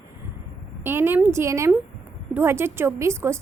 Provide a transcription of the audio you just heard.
ANM GNM 2024।